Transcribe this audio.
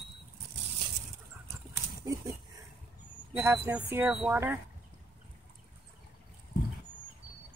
You have no fear of water?